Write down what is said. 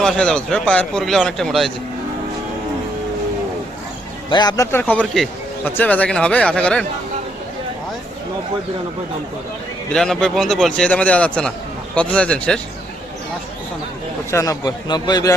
মাস হয়ে যাবে। পায়ের পরগুলো অনেকটা মোটা হয়েছে। ভাই, আপনারটার খবর কি হচ্ছে? বেচা কিনা হবে আশা করেন? 90 92 দাম করে। 92 পর্যন্ত বলছে, এই দামে দেওয়া যাচ্ছে না। কত চাইছেন শেষ? 95। 90।